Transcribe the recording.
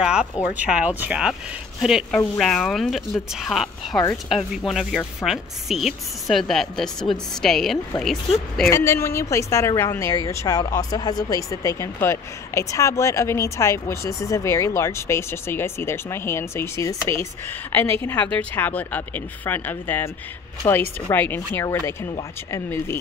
Or child strap, put it around the top part of one of your front seats so that this would stay in place. There. And then when you place that around there, your child also has a place that they can put a tablet of any type, which this is a very large space, just so you guys see, there's my hand, so you see the space, and they can have their tablet up in front of them, placed right in here where they can watch a movie.